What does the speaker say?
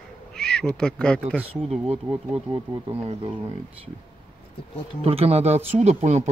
Что-то как-то. Вот отсюда, вот оно и должно идти. Только надо отсюда, понял,